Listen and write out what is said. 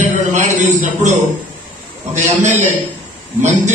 మాట చేసినప్పుడు ఒక ఎమ్మెల్యే మంత్రి.